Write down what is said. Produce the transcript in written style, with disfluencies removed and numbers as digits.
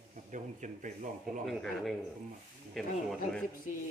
ครับเดี๋ยวผมเขียนไปลองทดลอง 151 ผมมา เต็มสูตร ทั้ง เลย 14